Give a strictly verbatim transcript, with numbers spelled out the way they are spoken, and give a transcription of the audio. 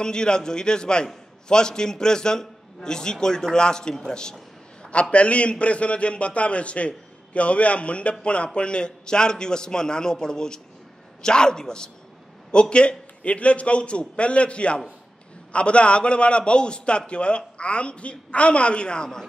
સમજી રાખજો Hiteshbhai, first impression is equal to last impression. આ પહેલી ઇમ્પ્રેશન જ એમ બતાવે છે કે હવે આ મંડપ પણ આપણને ચાર દિવસમાં નાનો પડવો જોઈએ, ચાર દિવસમાં. ઓકે, એટલે જ કહું છું પહેલેથી આવો. આ બધા આગળવાળા બહુ ઉસ્તાદ કહેવાય, આમથી આમ આવીને આમ આવે.